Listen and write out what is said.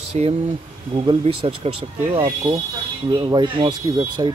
Same Google भी search कर सकते हो, आपको वाइट मॉस्क की वेबसाइट।